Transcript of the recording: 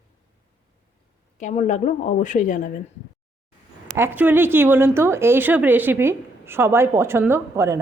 কেমন লাগলো অবশ্যই জানাবেন। অ্যাকচুয়ালি কী বলুন তো, এইসব রেসিপি সবাই পছন্দ করে না।